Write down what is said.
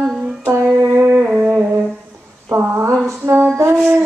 पर पांच नदर।